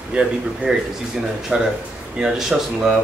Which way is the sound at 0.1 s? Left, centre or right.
Centre.